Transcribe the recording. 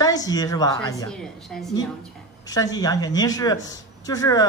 山西是吧，阿姨？山西人，山西阳泉。山西阳泉，您是就是。